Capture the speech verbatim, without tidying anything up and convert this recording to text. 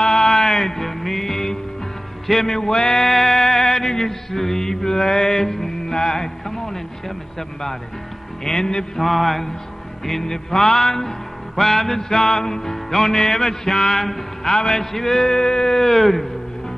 To me. Tell me, where did you sleep last night? Come on and tell me something about it. In the ponds, in the ponds, where the sun don't ever shine. I wish you would.